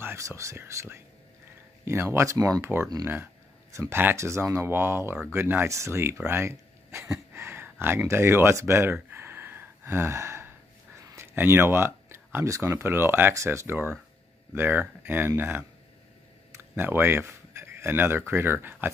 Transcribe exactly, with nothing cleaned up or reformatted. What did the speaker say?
Life so seriously? You know, what's more important, uh, some patches on the wall or a good night's sleep, right? I can tell you what's better. Uh, and you know what? I'm just gonna put a little access door there, and uh, that way if another critter, I